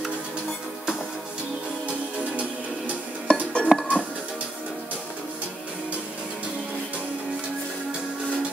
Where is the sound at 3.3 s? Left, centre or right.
Centre.